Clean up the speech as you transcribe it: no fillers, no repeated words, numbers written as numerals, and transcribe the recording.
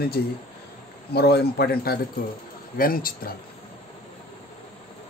నుంచి మరో important topic when చిత్రాలు.